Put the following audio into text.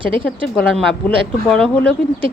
বাচ্চাদের ক্ষেত্রে গলার মাপগুলো একটু বড় হলেও কিন্তু।